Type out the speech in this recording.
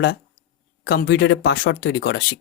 আমরা কম্পিউটারে পাসওয়ার্ড তৈরি করা শিখব।